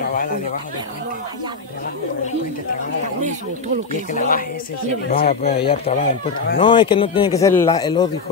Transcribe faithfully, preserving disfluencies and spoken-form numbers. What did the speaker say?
Trabaja debajo del puente. Debajo del puente trabaja. Y el que la baje ese. Vaya, pues allá trabaja en puente. No, es que no tiene que ser el, el otro hijo.